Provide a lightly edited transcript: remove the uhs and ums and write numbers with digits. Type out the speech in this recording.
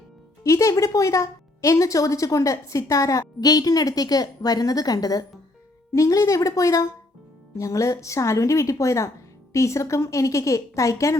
ഇതെവിടെ പോയതാ എന്ന് ചോദിച്ചുകൊണ്ട് സിത്താര ഗേറ്റിനടുത്തേക്ക് വരുന്നത് കണ്ടത്. നിങ്ങളിതെവിടെ പോയതാ? ഞങ്ങള് ശാലുവിന്റെ വീട്ടിൽ പോയതാ. ടീച്ചർക്കും എനിക്കൊക്കെ തയ്ക്കാൻ.